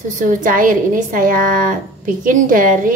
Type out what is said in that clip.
Susu cair ini saya bikin dari